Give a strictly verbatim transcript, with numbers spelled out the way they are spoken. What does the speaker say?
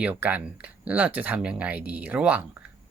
ดียวกัน แล้วเราจะทำยังไงดีระหว่าง